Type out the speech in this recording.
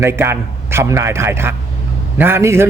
ในการทำนายทายทัก นะนี่คือ